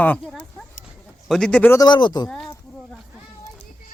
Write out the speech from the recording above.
ওই দিক দিয়ে বেরোতে পারবো তো? হ্যাঁ, পুরো রাস্তা।